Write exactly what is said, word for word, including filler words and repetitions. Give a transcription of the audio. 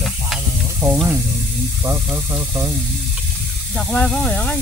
Không á, phở phở phở phở. Đọc qua có phải.